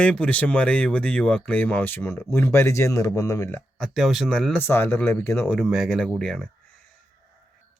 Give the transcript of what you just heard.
പുരുഷന്മാരെയും യുവതി യുവാക്കളെയും ആവശ്യമുണ്ട്. മുൻപരിചയം നിർബന്ധമില്ല. അത്യാവശ്യം നല്ല സാലറി ലഭിക്കുന്ന ഒരു മേഖല കൂടിയാണ്.